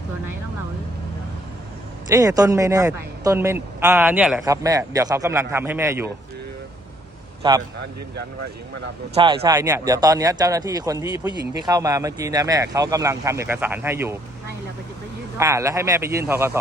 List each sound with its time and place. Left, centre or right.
2.0 s a man's voice: centre
7.4 s a man's voice: centre
9.1 s a man's voice: centre
15.4 s a man's voice: centre